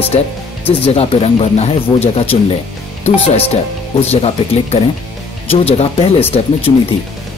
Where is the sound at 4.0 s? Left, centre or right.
Left.